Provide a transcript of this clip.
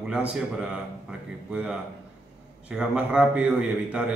Ambulancia para que pueda llegar más rápido y evitar.